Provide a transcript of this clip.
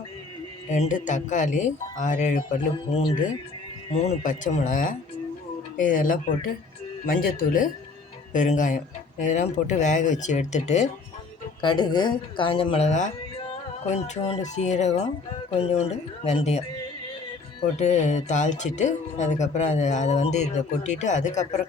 2 தக்காளி, 6-7 பல் பூண்டு, 3 பச்சை மிளகா இதெல்லாம் போட்டு மஞ்சத்தூள், பெருங்காயம் இதெல்லாம் போட்டு வேக வச்சு எடுத்துட்டு கடுகு, காஞ்ச மிளகா, கொஞ்சோண்டு சீரகம், கொஞ்சோண்டு வெந்தயம் போட்டு தாளிச்சிட்டு அதுக்கப்புறம் அதை வந்து இதில் கொட்டிட்டு அதுக்கப்புறம்.